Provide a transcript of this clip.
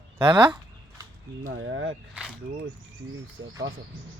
তাই না? না, 1 2 3 4 5।